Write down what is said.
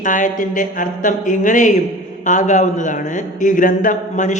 ആയത്തിന്റെ അർത്ഥം ഇങ്ങനെയും ആകാവുന്നതാണ്: ഈ ഗ്രന്ഥം.